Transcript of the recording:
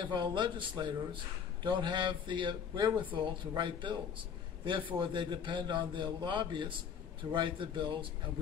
Of our legislators don't have the wherewithal to write bills. Therefore, they depend on their lobbyists to write the bills, and